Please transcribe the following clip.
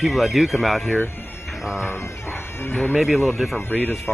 People that do come out here, we're maybe a little different breed as far.